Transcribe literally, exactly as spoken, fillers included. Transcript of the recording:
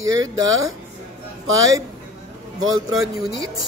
Here the five Voltron units.